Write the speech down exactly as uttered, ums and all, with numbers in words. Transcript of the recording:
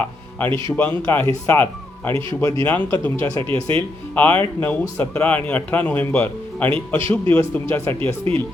आणि शुभ अंक आहे सात आणि शुभ दिनांक तुमच्यासाठी असेल आठ, नऊ, सतरा आणि अठरा नोव्हेंबर आणि अशुभ दिवस तुमच्यासाठी असतील.